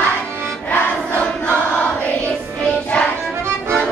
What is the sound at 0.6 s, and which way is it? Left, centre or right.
Choir, left.